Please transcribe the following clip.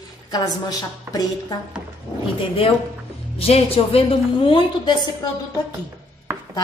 Aquelas manchas preta, entendeu? Gente, eu vendo muito desse produto aqui, tá?